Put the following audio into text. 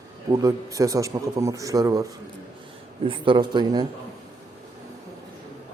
Burada ses açma kapama tuşları var. Üst tarafta yine.